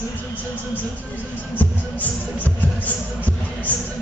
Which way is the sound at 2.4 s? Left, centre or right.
Left.